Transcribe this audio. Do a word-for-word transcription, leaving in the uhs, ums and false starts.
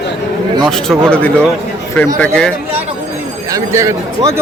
নষ্ট করে দিল ফ্রেমটাকে। আমি টাকা দিচ্ছি।